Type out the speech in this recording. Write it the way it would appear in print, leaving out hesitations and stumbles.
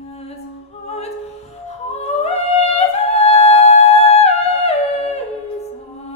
Heart, how it is.